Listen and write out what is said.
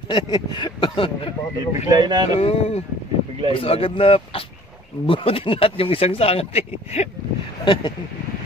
Bibiglay na, ano? Oo. Gusto Bibiglay na. agad na bunutin lahat yung isang sangat eh.